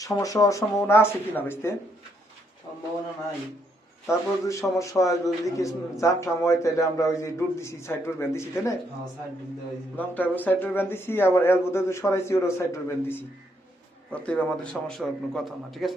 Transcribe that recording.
সমস্যা হওয়ার সম্ভাবনা আছে কিনা বুঝতে? সম্ভাবনা নাই। তারপর যদি সমস্যা হয়, যদি লিকেজ জাম টাম হয়, তাহলে আমরা ওই যে ডোর দিছি, সাইড ডোর ব্যান দিছি, তাই না? হ্যাঁ, সাইড ডোর দেওয়া হয়েছে। Long time side door ban দিছি, আবার এলবোতে যদি সরাইছি, ওরাও সাইড ডোর ব্যান দিছি। অতএব আমাদের সমস্যা হওয়ার কোনো কথা না, ঠিক আছে।